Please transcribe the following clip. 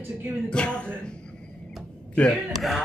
To go in the garden. Yeah.